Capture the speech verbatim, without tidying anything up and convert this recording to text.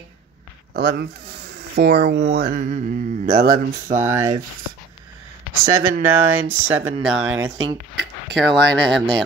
eleven four one, eleven five, seven nine, seven nine. I think Carolina and then.